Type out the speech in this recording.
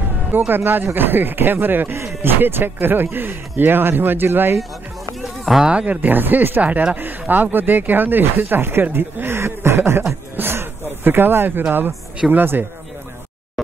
तो करना जो कैमरे ये चेक करो, ये हमारे मंजुल भाई। हाँ कर दिया स्टार्ट है, आपको देख के हमने स्टार्ट कर दी। फिर कब आए फिर आप शिमला से?